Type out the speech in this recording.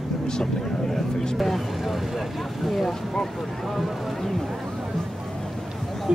There was something on that Facebook. Yeah.